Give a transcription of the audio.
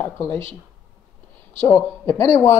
Calculation. So if anyone